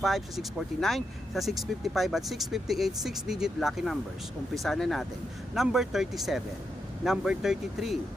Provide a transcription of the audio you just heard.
Sa 649, sa 655 at 658, 6-digit lucky numbers. Umpisa na natin. Number 37, number 33,